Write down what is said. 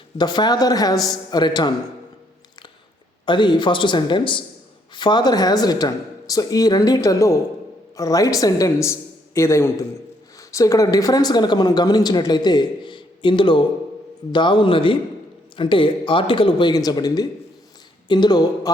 The father has return, అది first sentence. Father has return. So ఈ రెండిట్లలో right sentence ఏదై ఉంటుంది? సో ఇక్కడ డిఫరెన్స్ కనుక మనం గమనించినట్లయితే ఇందులో దా ఉన్నది, అంటే ఆర్టికల్ ఉపయోగించబడింది. ఇందులో.